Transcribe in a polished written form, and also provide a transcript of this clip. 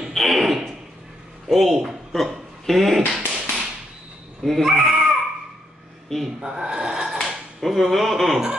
Oh.